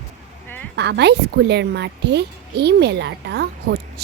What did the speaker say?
বাবা স্কুলের মাঠে এই মেলাটা হচ্ছে।